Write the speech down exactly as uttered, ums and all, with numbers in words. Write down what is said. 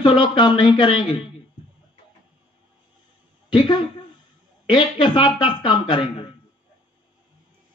सौ लोग काम नहीं करेंगे, ठीक है, एक के साथ दस काम करेंगे।